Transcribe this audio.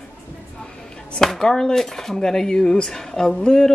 Some garlic. I'm gonna use a little.